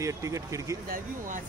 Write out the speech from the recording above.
ये टिकट खिड़की।